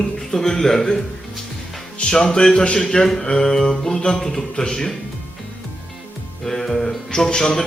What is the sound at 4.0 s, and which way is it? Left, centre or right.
Speech, left.